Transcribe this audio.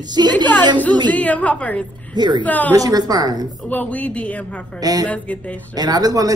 She DMs Because you me. DM her first. Period. So, but she responds. Well, we DM her first. Let's get that straight. And I just want to let